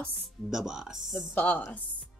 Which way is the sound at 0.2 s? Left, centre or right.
Centre.